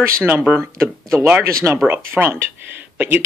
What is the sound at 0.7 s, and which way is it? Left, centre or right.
Speech, right.